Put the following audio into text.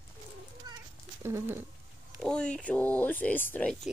Uy, sus, stretching.